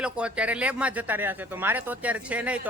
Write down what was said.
લોકો અત્યારે લેબમાં જતા રહ્યા છે, તો મારે તો અત્યારે છે નહીં. તો.